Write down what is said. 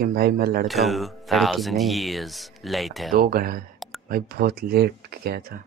भाई मैं लड़का हूँ, लड़की 2,000 नहीं। years later. 2 घंटे भाई बहुत लेट गया था।